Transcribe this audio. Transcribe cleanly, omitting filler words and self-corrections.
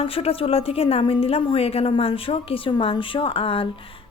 মাংসটা চুলা থেকে নামিয়ে নিলাম, হয়ে গেল মাংস। কিছু মাংস আর